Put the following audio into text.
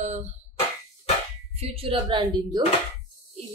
ಫ್ಯೂಚುರಾ ಬ್ರ್ಯಾಂಡಿಂದು. ಇದು.